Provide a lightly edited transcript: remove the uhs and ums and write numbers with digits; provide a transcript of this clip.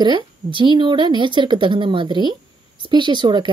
ஜீனோட நேச்சருக்கு தகுந்த மாதிரி ஸ்பீஷிஸோட.